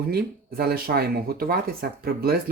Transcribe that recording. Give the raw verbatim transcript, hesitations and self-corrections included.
Вогні залишаємо готуватися приблизно.